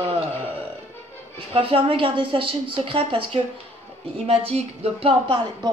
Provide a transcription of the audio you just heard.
Je préfère mieux garder sa chaîne secrète parce que il m'a dit de pas en parler. Bon.